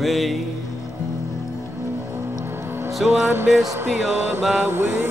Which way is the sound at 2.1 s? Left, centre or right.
Right.